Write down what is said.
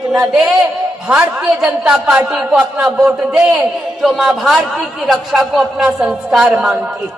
न दे, भारतीय जनता पार्टी को अपना वोट दे, जो माँ भारती की रक्षा को अपना संस्कार मानती।